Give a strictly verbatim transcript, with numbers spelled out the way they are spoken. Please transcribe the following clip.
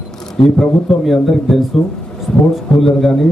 ఈ ప్రభుత్వం మీ అందరికీ తెలుసు, స్పోర్ట్స్ స్కూళ్ళను కానీ.